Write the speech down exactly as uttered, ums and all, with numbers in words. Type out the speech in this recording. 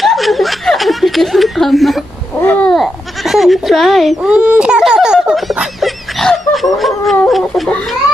Ang tigas ng kamao. Try.